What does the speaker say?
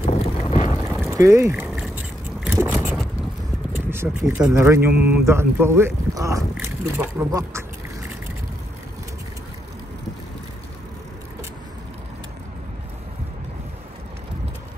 Okay. Isa kita na rin yung daan pa uwi. Ah, lubak-lubak.